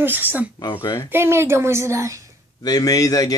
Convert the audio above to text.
System. Okay. They made Dumb Ways to Die. They made that game.